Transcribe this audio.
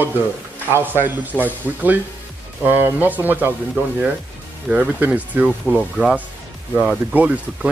The outside looks like quickly. Not so much has been done here. Yeah, everything is still full of grass. The goal is to clean.